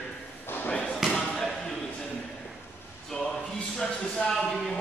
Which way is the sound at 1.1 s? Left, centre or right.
Centre.